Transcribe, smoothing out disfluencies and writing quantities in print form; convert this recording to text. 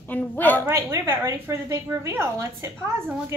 And Will. All right, we're about ready for the big reveal. Let's hit pause and we'll get